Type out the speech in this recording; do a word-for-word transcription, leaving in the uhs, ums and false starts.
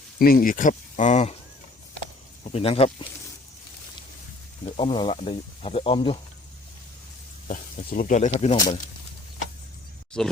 นิ่งอีกครับอ่า บ่เป็นหยังครับ เดี๋ยวอ้อมและละเดี๋ยวหาไปอ้อมอยู่ ไปไปสรุปยอดเลยครับพี่น้องไป ส